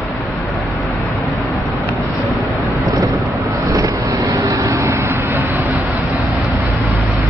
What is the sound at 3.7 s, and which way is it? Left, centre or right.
Vehicle, right.